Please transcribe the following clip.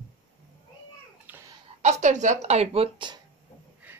After that, I put